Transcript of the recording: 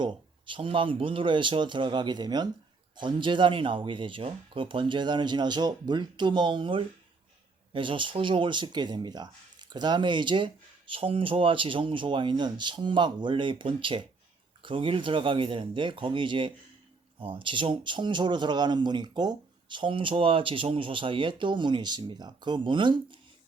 성막 문으로 해서 들어가게 되면 번제단이 나오게 되죠. 그 번제단을 지나서 물두멍을 해서 소족을 씻게 됩니다. 그 다음에 이제 성소와 지성소가 있는 성막 원래의 본체, 거기를 들어가게 되는데 거기 이제 성소로 들어가는 문이 있고 성소와 지성소 사이에 또 문이 있습니다. 그 문은